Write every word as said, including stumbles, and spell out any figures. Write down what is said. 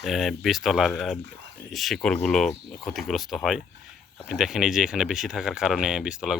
বীজতলার শিকড়গুলো ক্ষতিগ্রস্ত হয়। আপনি দেখেন, এই যে এখানে বেশি থাকার কারণে বীজতলা।